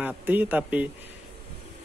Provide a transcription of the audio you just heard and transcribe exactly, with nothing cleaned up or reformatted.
Mati tapi.